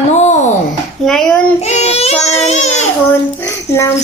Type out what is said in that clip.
Tanong. Ngayon panahon ng